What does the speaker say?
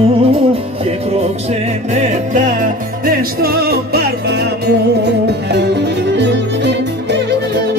Και προξενέτα στο μπάρμπα μου.